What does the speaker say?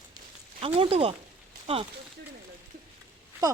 അങ്ങോട്ട് പോ. ആ. പോ.